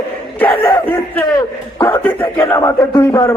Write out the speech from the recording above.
টেনে হিচড়ে গদি থেকে নামাতে দুইবার।